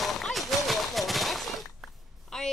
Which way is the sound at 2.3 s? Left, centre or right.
Centre.